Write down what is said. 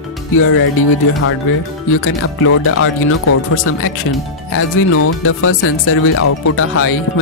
You are ready with your hardware, you can upload the Arduino code for some action. As we know, the first sensor will output a high.